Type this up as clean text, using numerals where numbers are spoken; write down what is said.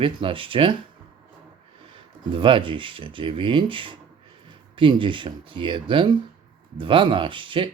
19, 29, 51, 12.